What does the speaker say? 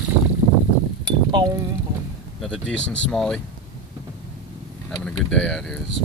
Boom. Another decent smallie. Having a good day out here. This is